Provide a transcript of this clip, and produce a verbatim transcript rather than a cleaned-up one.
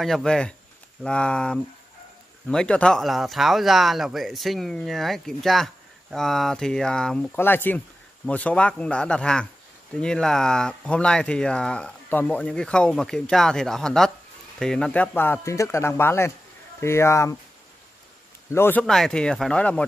Nhập về là mới cho thợ là tháo ra là vệ sinh ấy, kiểm tra à, thì à, có livestream một số bác cũng đã đặt hàng. Tuy nhiên là hôm nay thì à, toàn bộ những cái khâu mà kiểm tra thì đã hoàn tất, thì Nam Tép à, chính thức là đang bán lên. Thì à, lô súp này thì phải nói là một.